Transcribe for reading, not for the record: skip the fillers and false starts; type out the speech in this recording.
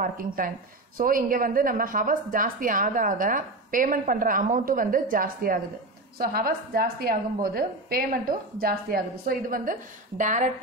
Working time. So இங்கே வந்து நம்ம ஹவர்ஸ் ஜாஸ்தி ஆக ஆக பேமெண்ட் பண்ணுற அமௌண்ட்டும் வந்து ஜாஸ்தி ஆகுது. ஸோ ஹவர்ஸ் ஜாஸ்தி ஆகும்போது பேமெண்ட்டும் ஜாஸ்தி ஆகுது. ஸோ இது வந்து டைரக்ட்.